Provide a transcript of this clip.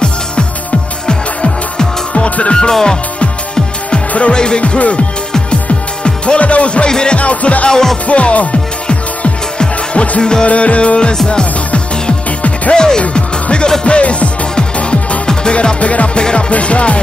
Four to the floor for the raving crew. All of those raving it out to the hour of 4. What you gonna do, listen? Hey, pick up the pace. Pick it up, pick it up, pick it up inside.